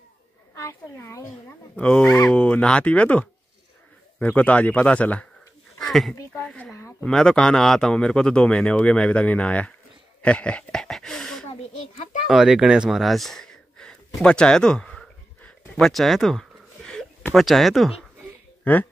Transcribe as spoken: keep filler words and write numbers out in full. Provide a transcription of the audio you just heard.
आज तो नहाए हूँ ना मैं। ओ नहाती है तो मेरे को तो आज ही पता चला। आप भी कौन सा नहाते? मैं तो कहाँ नहाता हूँ, मेरे को तो दो महीने हो गए, मैं अभी तक नहीं नहाया। मेरे को तो अभी एक हफ्ता। और एक गणेश महाराज, बच्चा है तो, बच्चा है तो, बच्चा है तो, हैं?